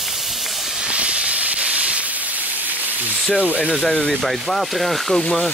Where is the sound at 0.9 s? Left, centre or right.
Right.